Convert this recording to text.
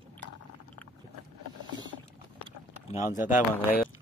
Ngaon sa ta mga.